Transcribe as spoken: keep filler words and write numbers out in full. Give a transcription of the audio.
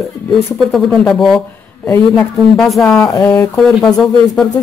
Super to wygląda, bo jednak ten baza, kolor bazowy jest bardzo